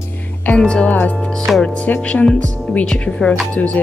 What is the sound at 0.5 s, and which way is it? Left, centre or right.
Music, centre.